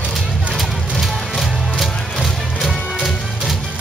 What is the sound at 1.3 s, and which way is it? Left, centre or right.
Music, centre.